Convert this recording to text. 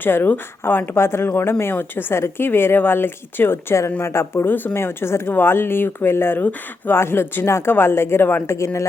ఆ వంట పాత్రలు కూడా మేము వచ్చేసరికి వేరే వాళ్ళకి ఇచ్చి వచ్చారనమాట అప్పుడు. సో మేము వచ్చేసరికి వాళ్ళు లీవ్కి వెళ్ళారు. వాళ్ళు వచ్చినాక వాళ్ళ దగ్గర వంట గిన్నెలు.